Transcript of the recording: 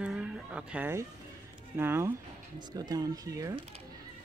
Okay, now let's go down here.